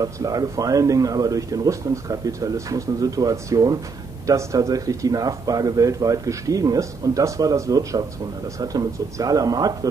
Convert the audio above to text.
Lage, vor allen Dingen aber durch den Rüstungskapitalismus, eine Situation, dass tatsächlich die Nachfrage weltweit gestiegen ist. Und das war das Wirtschaftswunder. Das hatte mit sozialer Marktwirtschaft